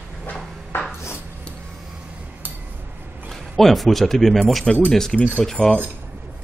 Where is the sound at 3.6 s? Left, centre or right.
Centre.